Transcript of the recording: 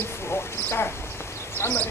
Phù hộ chúng ta.